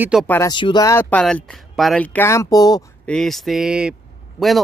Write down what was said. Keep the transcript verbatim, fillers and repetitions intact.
Para ciudad, para el, para el campo, este, bueno.